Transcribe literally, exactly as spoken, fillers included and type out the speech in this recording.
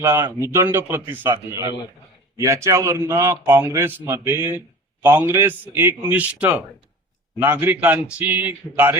उदंड प्रतिसाद मिळाला. याच्यावरनं काँग्रेसमध्ये काँग्रेस एकनिष्ठ नागरिकांची कार्य.